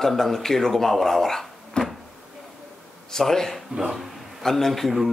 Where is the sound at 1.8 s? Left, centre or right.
Left.